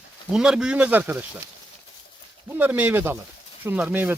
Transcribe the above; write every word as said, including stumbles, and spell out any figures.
Bunlar büyümez arkadaşlar. Bunlar meyve dalı. Şunlar meyve.